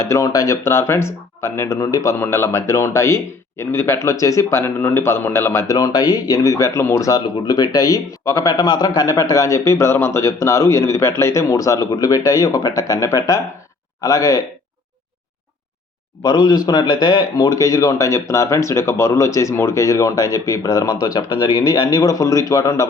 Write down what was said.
మధ్యలో ఉంటాయని చెప్తున్నారు ఫ్రెండ్స్. 12 నుండి 13 నెలల మధ్యలో ఉంటాయి. 8 పెట్టలు వచ్చేసి 12 నుండి 13 నెలల మధ్యలో ఉంటాయి. 8 పెట్టలు 3 సార్లు గుడ్లు పెట్టాయి. ఒక పెట్ట మాత్రం కన్నె పెట్టగా అని చెప్పి బ్రదర్ మనతో చెప్తున్నారు. 8 పెట్టలు అయితే 3 సార్లు గుడ్లు పెట్టాయి. ఒక పెట్ట కన్నె పెట్ట. అలాగే బరువులు చూసుకున్నట్లయితే 3 కేజీలుగా ఉంటాయని చెప్తున్నారు ఫ్రెండ్స్. వీటి యొక్క బరువులు వచ్చేసి 3 కేజీలుగా ఉంటాయని చెప్పి బ్రదర్ మనతో చెప్పడం జరిగింది. అన్నీ కూడా full rich water.